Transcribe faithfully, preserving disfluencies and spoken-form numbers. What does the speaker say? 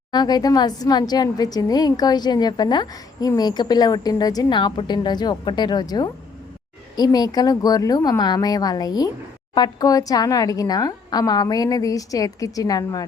నాకైతే మస్తు మంచిగా అనిపించింది. ఇంకో విషయం చెప్పనా, ఈ మేకపిల్ల పుట్టినరోజు నా పుట్టినరోజు ఒక్కటే రోజు. ఈ మేకలు గొర్రెలు మా మామయ్య వాళ్ళవి. పట్టుకోవచ్చా అని అడిగిన, ఆ మామయ్యని తీసి చేతికిచ్చిండు అనమాట.